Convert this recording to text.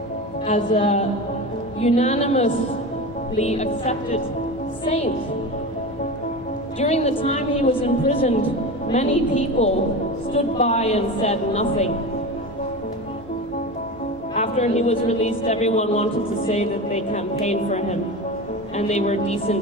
As a unanimously accepted saint. During the time he was imprisoned, many people stood by and said nothing. After he was released, everyone wanted to say that they campaigned for him and they were decent.